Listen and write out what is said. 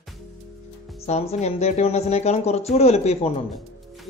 Samsung M31sനേക്കാളും കുറച്ചുകൂടി വലുപ്പം ഈ ഫോണിനുണ്ട്. ഈ